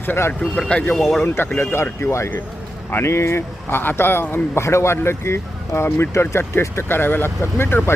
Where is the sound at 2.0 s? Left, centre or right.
Left.